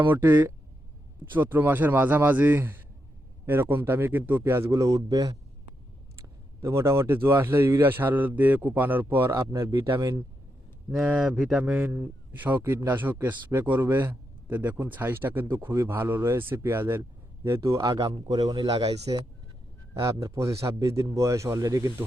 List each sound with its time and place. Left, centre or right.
0.1 s a man's voice: right
4.7 s speech: right
6.6 s a man's voice: right
10.0 s speech: right
11.0 s a man's voice: centre; by 19.2 s right
19.9 s speech: right